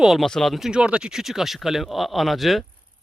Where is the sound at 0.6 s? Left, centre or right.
Centre.